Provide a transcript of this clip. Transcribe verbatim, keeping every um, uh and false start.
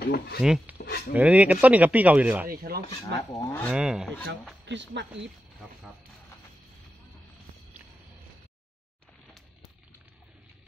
หืมเออนี่ก็ต้นนี้กับปีเก่าอยู่เลยว่ะ อันนี้ฉลองคริสต์มาส อ๋อ อ่า ครับคริสต์มาสอีฟ ครับครับ